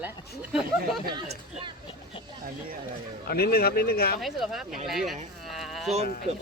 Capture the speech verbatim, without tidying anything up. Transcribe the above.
อันนี้อะไร เอานิดนึงครับนิดนึงครับ ขอให้สุขภาพแข็งแรงนะคะ ส้มเกือบ